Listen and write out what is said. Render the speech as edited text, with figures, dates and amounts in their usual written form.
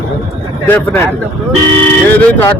Definite ఏదైతే.